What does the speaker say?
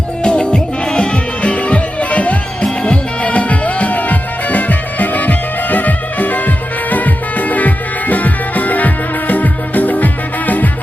Yok olur. Haydi bakalım. Allah Allah.